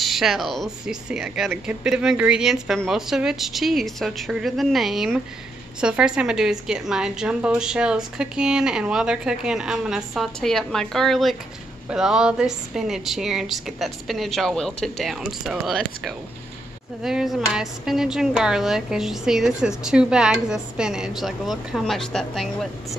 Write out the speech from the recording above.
Shells. You see, I got a good bit of ingredients, but most of it's cheese, so true to the name. So the first thing I'm gonna do is get my jumbo shells cooking, and while they're cooking, I'm gonna saute up my garlic with all this spinach here and just get that spinach all wilted down. So let's go. So there's my spinach and garlic. As you see, this is 2 bags of spinach. Like, look how much that thing wilts.